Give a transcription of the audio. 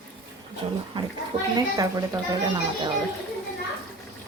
চলো আর একটু ফুটলে তারপরে তরকারিটা নামাতে হবে।